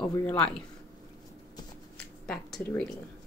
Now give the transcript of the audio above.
Over your life. Back to the reading.